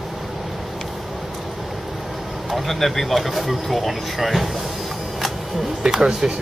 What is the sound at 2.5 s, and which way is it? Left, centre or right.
Speech, centre.